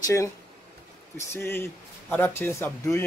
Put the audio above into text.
To see other things I'm doing.